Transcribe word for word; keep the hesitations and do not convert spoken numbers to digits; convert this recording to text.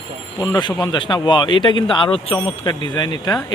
পনেরোশো পঞ্চাশ না? ওয়াও, এটা কিন্তু আরো চমৎকার ডিজাইন এটা।